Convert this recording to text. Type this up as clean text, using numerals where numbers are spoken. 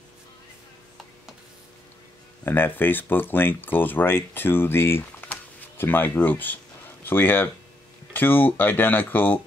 And that Facebook link goes right to my groups. So we have two identical